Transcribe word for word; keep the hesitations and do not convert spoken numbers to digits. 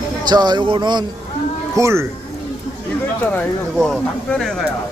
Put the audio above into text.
자, 요거는 굴. 이거 있잖아, 이거. 이거. 방변해가야.